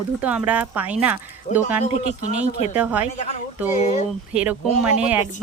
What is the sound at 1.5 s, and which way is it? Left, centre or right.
Speech, left.